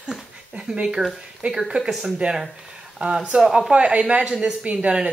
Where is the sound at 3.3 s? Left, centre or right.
Right.